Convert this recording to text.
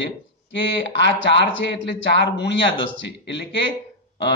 કે આ 4 છે એટલે 4 ગુણ્યા 10 છે, એટલે કે